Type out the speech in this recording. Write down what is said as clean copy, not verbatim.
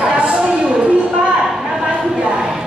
แล้วก็ไปอยู่ที่บ้านหน้าบ้านคุณยาย